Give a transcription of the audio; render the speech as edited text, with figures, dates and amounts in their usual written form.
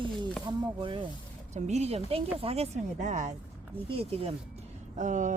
이 삽목을 좀 미리 좀 땡겨서 하겠습니다. 이게 지금.